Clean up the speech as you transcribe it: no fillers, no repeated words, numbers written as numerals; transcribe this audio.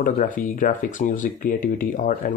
Photography, graphics, music, creativity, art, and